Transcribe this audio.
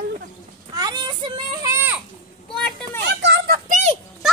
अरे इसमें है पॉट में। एक और पप्पी।